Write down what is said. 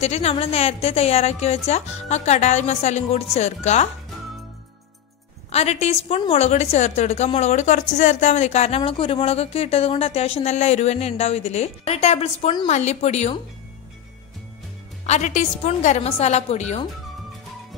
നമ്മൾ നേരത്തെ തയ്യാറാക്കി വെച്ച ആ കടായി മസാലയും കൂടി ചേർക്കുക. അര ടീസ്പൂൺ മുളക് പൊടി ചേർത്ത് കൊടുക്കുക. മുളക് പൊടി കുറച്ച് ചേർത്താൽ മതി, കാരണം നമ്മൾ കുരുമുളകൊക്കെ ഇട്ടത് കൊണ്ട് അത്യാവശ്യം നല്ല എരിവ് തന്നെ ഉണ്ടാവും ഇതിൽ. അര ടേബിൾ സ്പൂൺ മല്ലിപ്പൊടിയും അര ടീസ്പൂൺ ഗരം മസാല പൊടിയും.